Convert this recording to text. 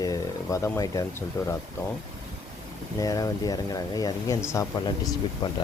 வதமாயிட்டாருன்னு சொல்லிட்டு ஒரு அர்த்தம். நேராக வந்து இறங்குறாங்க. இறங்கி அந்த சாப்பாடெலாம் டிஸ்ட்ரிபியூட் பண்ணுறாங்க.